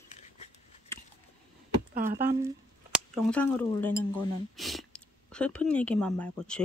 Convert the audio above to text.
빠밤. 영상으로 올리는 거는 슬픈 얘기만 말고.